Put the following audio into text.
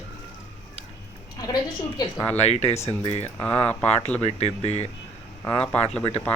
అక్కడైతే షూట్కి వెళ్తాం. ఆ లైట్ వేసింది, పాటలు పెట్టిద్ది, పాటలు పెట్టి.